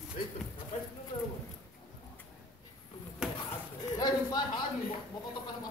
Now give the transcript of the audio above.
Eita, rapaz, não, mano. Não tá errado, velho. É, não tá errado, bota outra perna.